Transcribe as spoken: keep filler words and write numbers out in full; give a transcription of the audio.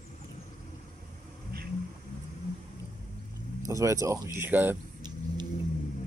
Das war jetzt auch richtig geil.